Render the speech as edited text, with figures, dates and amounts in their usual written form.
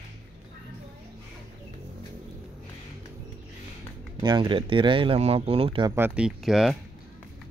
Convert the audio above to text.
Ini anggrek tirai 50 dapat 3.